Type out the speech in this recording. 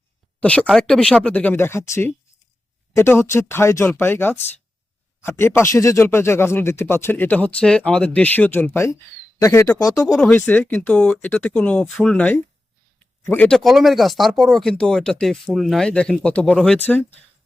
দর্শক, আরেকটা বিষয় আপনাদেরকে আমি দেখাচ্ছি, এটা হচ্ছে থাই জলপাই গাছ। আর এ পাশে যে জলপাই যে গাছগুলো দেখতে পাচ্ছেন, এটা হচ্ছে আমাদের দেশীয় জলপাই। দেখেন এটা কত বড় হয়েছে, কিন্তু এটাতে কোনো ফুল নাই। এবং এটা কলমের গাছ, তারপরও কিন্তু এটাতে ফুল নাই। দেখেন কত বড় হয়েছে।